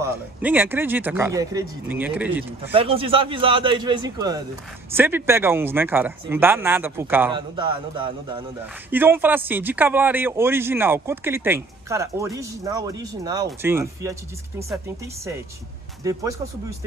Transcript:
Fala. Ninguém acredita, cara. Ninguém acredita. Ninguém acredita. Pega uns desavisados aí de vez em quando. Sempre pega uns, né, cara? Sempre não dá nada pro carro. Não dá, não dá, não dá, não dá. Então vamos falar assim, de cavalaria original, quanto que ele tem? Cara, original, original, sim. A Fiat diz que tem 77. Depois que eu subi o